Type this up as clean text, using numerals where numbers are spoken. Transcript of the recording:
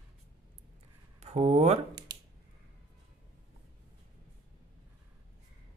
4।